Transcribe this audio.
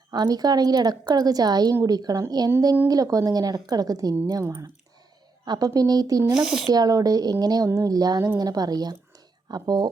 ആമിക്കാണെങ്കിൽ ഇടയ്ക്കിടയ്ക്ക് ചായയും കുടിക്കണം, എന്തെങ്കിലുമൊക്കെ ഒന്നിങ്ങനെ ഇടയ്ക്കിടയ്ക്ക് തിന്നുകയും വേണം. അപ്പോൾ പിന്നെ ഈ തിന്നണ കുട്ടികളോട് എങ്ങനെ ഒന്നുമില്ല എന്നിങ്ങനെ പറയുക. അപ്പോൾ.